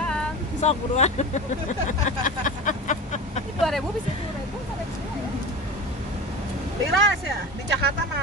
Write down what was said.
Sok buruan. Ini 2.000 bisa 10.000 sampai ya. Lila ya di Jakarta mah.